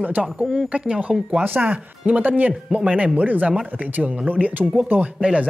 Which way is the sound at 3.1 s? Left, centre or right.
Right.